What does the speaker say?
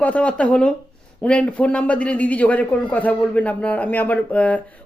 কথাবার্তা হলো, উনি একটা ফোন নাম্বার দিলেন, দিদি যোগাযোগ করুন, কথা বলবেন আপনার। আমি আবার।